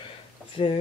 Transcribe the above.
Very.